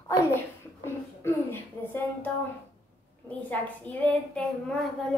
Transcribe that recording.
Hoy les presento mis accidentes más dolorosos.